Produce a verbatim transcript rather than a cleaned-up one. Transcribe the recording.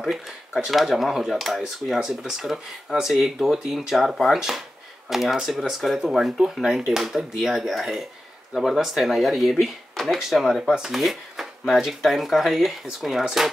पे कचरा जमा हो जाता है। इसको यहाँ से प्रेस करो, यहाँ से एक दो तीन चार पाँच, और यहाँ से प्रेस करें तो one two nine table तक दिया गया है। ज़बरदस्त है ना यार ये भी। नेक्स्ट है हमारे पास ये मैजिक टाइम का है ये, इसको यहाँ से।